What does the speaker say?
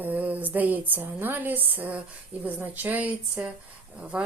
Здається аналіз і визначається.